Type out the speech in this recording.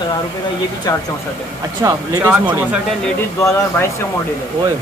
1000 रुपये का, ये भी 464 है। अच्छा, लेटेस्ट मॉडल 464 है, लेटेस्ट 2022 का मॉडल है।